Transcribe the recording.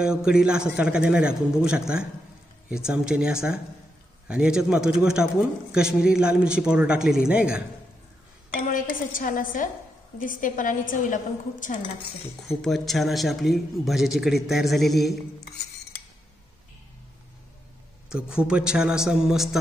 कढीला असा तडका देणार आहे आपण, बघू शकता हे चमच्याने असा. आणि याच्यात महत्त्वाची गोष्ट आपण काश्मीरी लाल मिरची पावडर टाकलेली नाही का, त्यामुळे कसं छान असं दिसते पण आणि चवीला पण खूप छान लागते. खूपच छान अशी आपली भज्याची कढी तयार झालेली आहे. तर खूपच छान असा मस्त.